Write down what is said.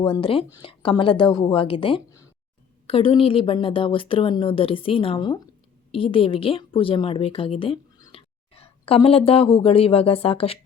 ಅಂದರೆ ಕಮಲದ ಹೂವಾಗಿದೆ. ಕಡು ನೀಲಿ ಬಣ್ಣದ ವಸ್ತ್ರವನ್ನು ಧರಿಸಿ ನಾವು ಈ ದೇವಿಗೆ ಪೂಜೆ ಮಾಡಬೇಕಾಗಿದೆ. ಕಮಲದ ಹೂಗಳು ಇವಾಗ ಸಾಕಷ್ಟು.